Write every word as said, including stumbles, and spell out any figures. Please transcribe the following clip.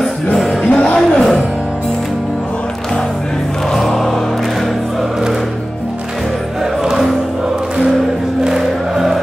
Glück, ihr alleine!